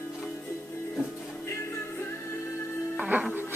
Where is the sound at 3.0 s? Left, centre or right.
Centre.